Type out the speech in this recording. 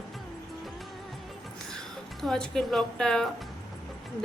তো আজকের ব্লগটা।